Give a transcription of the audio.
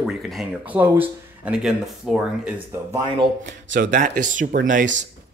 Where you can hang your clothes. And again, the flooring is the vinyl. So that is super nice.